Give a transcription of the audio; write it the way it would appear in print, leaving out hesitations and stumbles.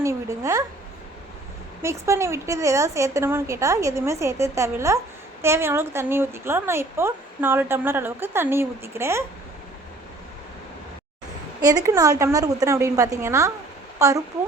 பண்ணி விடுங்க. மிக்ஸ் பண்ணி விட்டுட்டு இது ஏதாவது சேர்த்தணுமான்னு கேட்டால் எதுவுமே சேர்த்தே தேவையில்லை. தேவையான அளவுக்கு தண்ணி ஊற்றிக்கலாம். நான் இப்போது 4 டம்ளர் அளவுக்கு தண்ணி ஊற்றிக்கிறேன். எதுக்கு 4 டம்ளர் ஊற்றுறேன் அப்படின்னு பார்த்தீங்கன்னா, பருப்பும்